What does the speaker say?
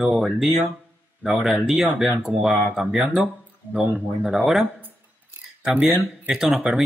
El día, la hora del día, vean cómo va cambiando, lo vamos moviendo la hora. También esto nos permite